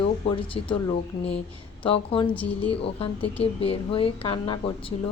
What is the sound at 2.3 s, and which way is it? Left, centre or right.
Speech, centre.